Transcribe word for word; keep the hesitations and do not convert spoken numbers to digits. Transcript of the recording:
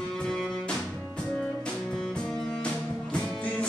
Tutti.